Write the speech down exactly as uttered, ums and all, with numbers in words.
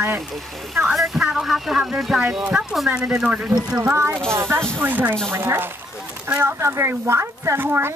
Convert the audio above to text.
Now, other cattle have to have their diet supplemented in order to survive, especially during the winter. And they also have very wide set horns.